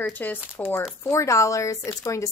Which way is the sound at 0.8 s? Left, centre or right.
Left.